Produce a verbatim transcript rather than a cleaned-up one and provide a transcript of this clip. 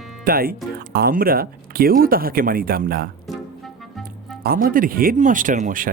তাই আমরা কেউ তাহাকে মানিতাম না। আমাদের হেডমাস্টার মশাই।